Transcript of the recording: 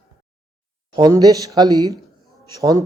সন্দেশখালির।